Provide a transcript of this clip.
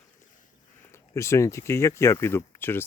Сьогодні тільки як я піду через.